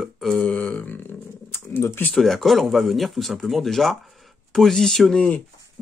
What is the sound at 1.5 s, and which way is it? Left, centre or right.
Speech, left.